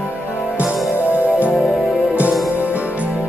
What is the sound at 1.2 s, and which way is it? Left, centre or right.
Music, right.